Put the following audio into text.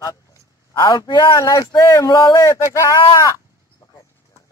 Alfian, Ekstrim, Loli, TKA.